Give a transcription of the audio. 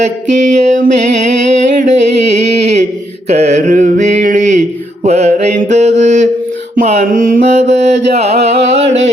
இலக்கிய மேடை கருவிழி வரைந்தது மன்மத ஜாடை.